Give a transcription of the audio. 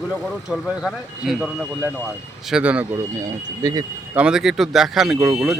গরু চলবে এখানে, সেই ধরনের গরু নেওয়া হয়েছে। সে ধরনের গরু নেওয়া হয়েছে। দেখি তো আমাদেরকে একটু দেখান গরুগুলো।